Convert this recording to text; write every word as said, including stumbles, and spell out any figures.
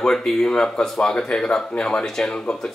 TV में आपका स्वागत है। अगर आपने हमारे चैनल को अब तक।